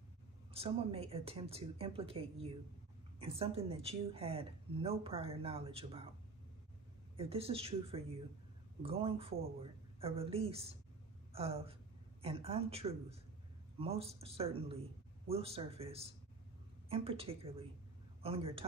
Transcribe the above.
Someone may attempt to implicate you in something that you had no prior knowledge about. If this is true for you, going forward, a release of an untruth most certainly will surface, and particularly on your